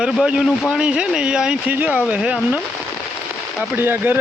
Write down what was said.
ઘર બાજુનું પાણી છે ને એ અહીંથી જો આવે છે આમને આપણી આ ઘરે.